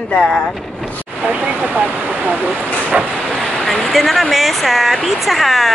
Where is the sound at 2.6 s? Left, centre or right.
Left.